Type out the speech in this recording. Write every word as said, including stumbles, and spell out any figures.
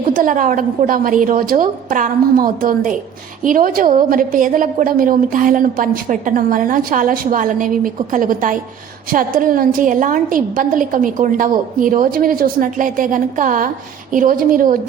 ఎదుగుదల రావడం కూడా మరి ఈరోజు ప్రారంభమవుతుంది. ఈరోజు మరి పేదలకు కూడా మీరు మిఠాయిలను పంచిపెట్టడం వలన చాలా శుభాలు అనేవి మీకు కలుగుతాయి. శత్రువుల నుంచి ఎలాంటి ఇబ్బందులు ఇక మీకు ఉండవు. ఈరోజు మీరు చూసినట్లయితే కనుక ఈరోజు మీరు.